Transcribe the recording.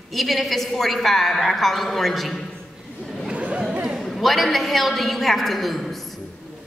Even if it's 45, or I call him Orangey. What in the hell do you have to lose?